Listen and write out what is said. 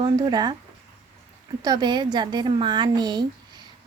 বন্ধুরা, তবে যাদের মা নেই।